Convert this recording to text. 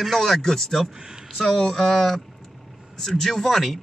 And all that good stuff. So Giovanni.